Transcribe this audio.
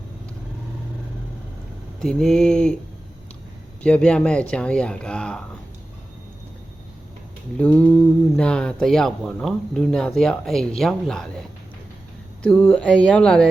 ဒီနေ့ပြောပြမယ့်အကြောင်းအရာကလူနာတယောက်ပေါ့နော်လူနာတယောက်အိမ်ရောက်လာတယ်သူအိမ်ရောက်လာတဲ့။